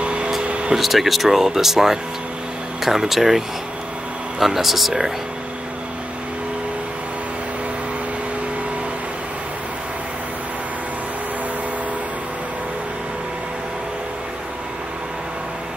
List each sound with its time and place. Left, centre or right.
0.0 s air conditioning: right
0.7 s speech: centre